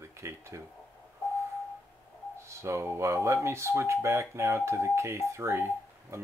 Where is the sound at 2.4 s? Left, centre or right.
Right.